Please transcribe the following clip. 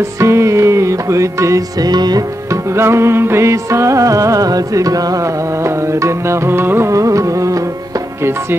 नसीब जिसे गम भी साज़गार न हो, किसी।